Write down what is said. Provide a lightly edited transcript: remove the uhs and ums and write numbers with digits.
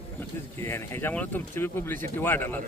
तेच की, आणि ह्याच्यामुळे तुमची बी पब्लिसिटी वाढायला.